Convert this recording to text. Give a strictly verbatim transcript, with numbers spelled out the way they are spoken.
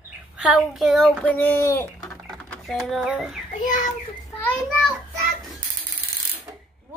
How we can open it? So, you know. We have to find out.